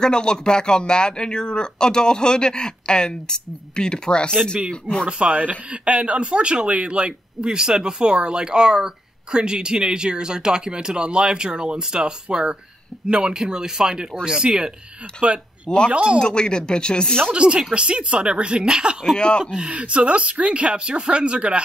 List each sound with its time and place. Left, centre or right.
0.0 s speech: left
5.3 s speech: right
5.7 s speech: right
13.3 s speech: right
15.2 s speech: right
16.2 s speech: left
17.3 s speech: right
19.1 s speech: left
19.4 s speech: right
19.7 s speech: right